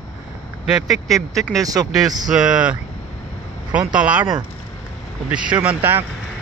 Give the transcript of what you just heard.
The effective thickness of this frontal armor of the Sherman tank.